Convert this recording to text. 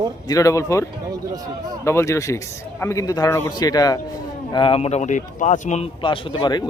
044 006। আমি কিন্তু ধারণা করছি এটা মোটামুটি 5 মণ প্লাস হতে পারে।